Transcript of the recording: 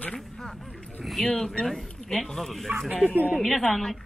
ゆうくんね。もう皆さん。